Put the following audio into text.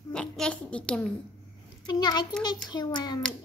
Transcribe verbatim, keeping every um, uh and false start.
Let's eat the gummy. No, I think I killed one of my.